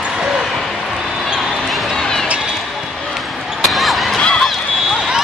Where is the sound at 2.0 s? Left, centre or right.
Centre.